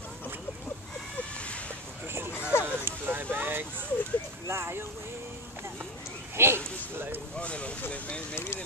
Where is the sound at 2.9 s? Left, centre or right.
Right.